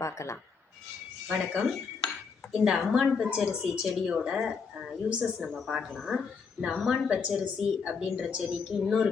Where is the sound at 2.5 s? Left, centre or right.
Centre.